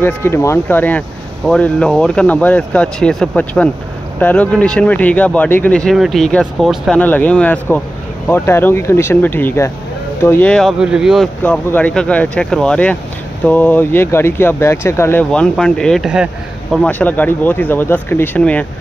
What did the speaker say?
इसकी डिमांड कर रहे हैं और लाहौर का नंबर है इसका 655। टायरों की कंडीशन भी ठीक है, बॉडी कंडीशन भी ठीक है, स्पोर्ट्स पैनल लगे हुए हैं इसको और टायरों की कंडीशन भी ठीक है। तो ये आप रिव्यू आपको गाड़ी का चेक करवा रहे हैं। तो ये गाड़ी की आप बैक चेक कर लें, 1.8 है और माशाल्लाह गाड़ी बहुत ही ज़बरदस्त कंडीशन में है।